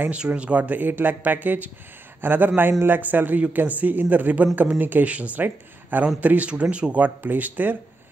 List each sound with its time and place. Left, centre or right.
0.1 s speech: centre